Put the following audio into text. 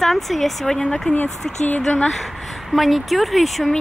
Станции я сегодня наконец-таки иду на маникюр. Еще.